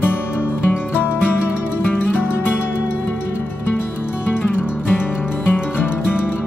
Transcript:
(no speech)